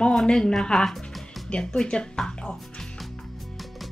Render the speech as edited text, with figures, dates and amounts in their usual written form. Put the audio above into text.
ม้อนึ่งนะคะ เดี๋ยวตุ้ยจะตัดออก